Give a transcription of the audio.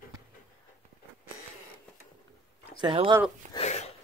Say hello.